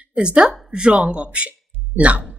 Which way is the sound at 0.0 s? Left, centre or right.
Right.